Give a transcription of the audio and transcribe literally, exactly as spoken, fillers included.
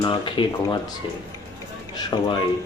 না খেয়ে ঘুমাচ্ছে সবাই।